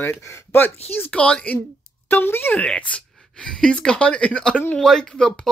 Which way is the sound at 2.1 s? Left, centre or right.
Left.